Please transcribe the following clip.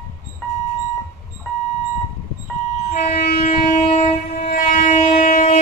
(no speech)